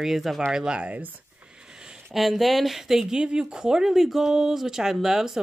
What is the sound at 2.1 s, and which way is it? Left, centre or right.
Speech, centre.